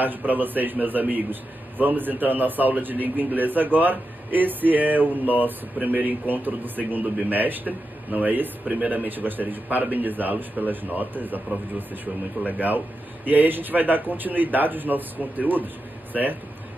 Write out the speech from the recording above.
Tarde para vocês, meus amigos. Vamos então à nossa aula de língua inglesa agora. Esse é o nosso primeiro encontro do segundo bimestre, não é isso? Primeiramente, eu gostaria de parabenizá-los pelas notas, a prova de vocês foi muito legal. E aí a gente vai dar continuidade aos nossos conteúdos, certo?